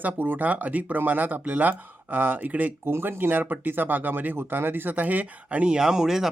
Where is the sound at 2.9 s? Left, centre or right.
Right.